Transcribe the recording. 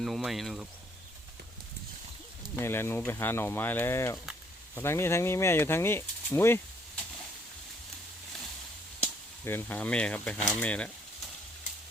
หนูไม่นะครับ แม่และหนูไปหาหน่อไม้แล้วมาทางนี้ทางนี้แม่อยู่ทางนี้มุ้ย เดินหาแม่ครับไปหาแม่แล้ว